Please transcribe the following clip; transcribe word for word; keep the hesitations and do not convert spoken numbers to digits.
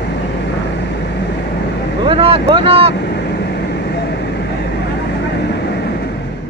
গৈ থাক, গৈ থাক।